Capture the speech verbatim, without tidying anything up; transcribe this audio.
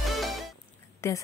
त्या.